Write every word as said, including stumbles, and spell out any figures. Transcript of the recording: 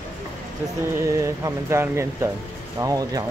就是他们在那边等，然后讲。